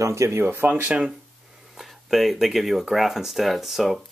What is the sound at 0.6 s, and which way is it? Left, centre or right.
Speech, right.